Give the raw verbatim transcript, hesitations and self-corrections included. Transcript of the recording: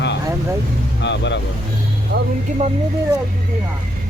हाँ। I am right? हाँ, बराबर। और उनकी मम्मी भी रहती थी यहाँ।